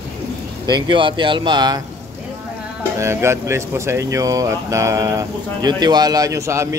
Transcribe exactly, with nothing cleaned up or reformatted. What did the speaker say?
Thank you, Ate Alma. Ah. Eh, God bless po sa inyo at na yung tiwala nyo sa amin.